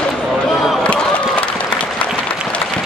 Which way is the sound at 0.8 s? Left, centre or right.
Left.